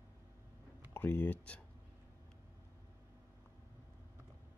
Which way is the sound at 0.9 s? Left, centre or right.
Left.